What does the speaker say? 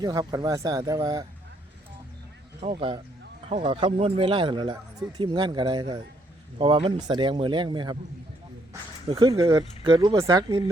อยู่ครับคันว่าซ่าแต่ว่า เฮาก็คำนวณเวลาเท่านั้นล่ะทีมงานก็ได้ก็เพราะว่ามันแสดงมื้อแลงไหมครับ เมื่อคืนก็เกิดอุปสรรคนิด